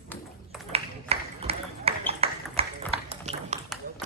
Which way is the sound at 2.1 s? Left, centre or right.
Centre.